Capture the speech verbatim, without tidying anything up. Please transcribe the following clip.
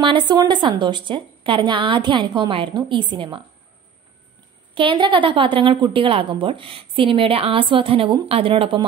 മനസ്സുകൊണ്ട് സന്തോഷിച്ച് കരഞ്ഞ ആദ്യ അനുഭവമായിരുന്നു ഈ സിനിമ. കേന്ദ്ര കഥാപാത്രങ്ങൾ കുട്ടികളാകുമ്പോൾ സിനിമയുടെ ആസ്വാദനവും അതിനോടൊപ്പം.